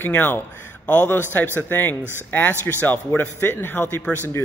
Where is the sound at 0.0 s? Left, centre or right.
Left.